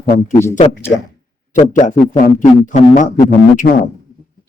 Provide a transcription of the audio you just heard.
ความจริงสัจจะ สัจจะคือความจริงธรรมะคือธรรมชาติ